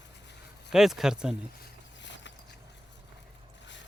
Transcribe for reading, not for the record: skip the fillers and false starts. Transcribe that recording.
काहीच खर्च नाही.